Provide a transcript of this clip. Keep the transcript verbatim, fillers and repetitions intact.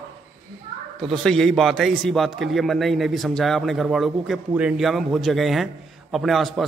तो दोस्तों यही बात है, इसी बात के लिए मैंने इन्हें भी समझाया अपने घर वालों को कि पूरे इंडिया में बहुत जगह हैं अपने आसपास।